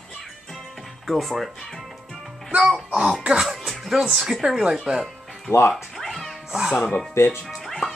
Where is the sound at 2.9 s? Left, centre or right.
Centre.